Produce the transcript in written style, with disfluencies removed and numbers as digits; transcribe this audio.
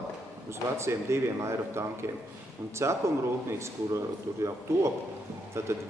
Uz veciem diviem aerotankiem. Un cepumrūpnīca, kur tur jau top, tad.